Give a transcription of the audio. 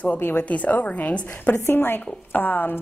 Will be with these overhangs, but it seemed like